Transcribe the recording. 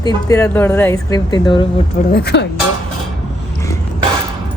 ತಿಂತಿರೋದು ನೋಡಿದ್ರೆ ice cream ತಿನ್ನೋರು ಬಿಟ್ಬಿಡ್ಬೇಕು ಹಂಗೆ.